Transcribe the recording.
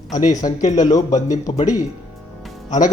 అనే సంకెళ్లలో బంధింపబడి.